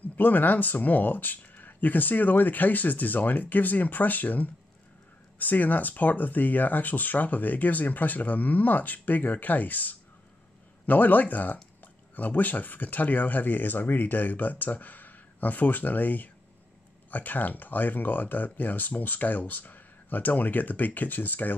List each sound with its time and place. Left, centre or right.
0.0 s speech: left